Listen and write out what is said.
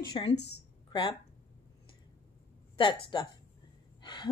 Insurance crap, that stuff.